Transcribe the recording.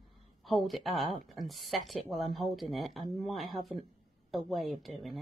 Hold it up and set it while I'm holding it, I might have a way of doing it.